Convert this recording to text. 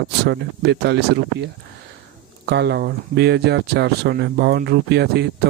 742 રૂપિયા. કાલાવડ 2452 રૂપિયાથી.